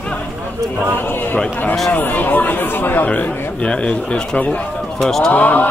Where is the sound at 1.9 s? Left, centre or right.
Left.